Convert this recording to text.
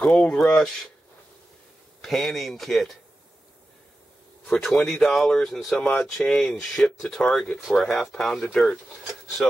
Goldrush panning kit for $20 and some odd change, shipped to Target for a half pound of dirt. So.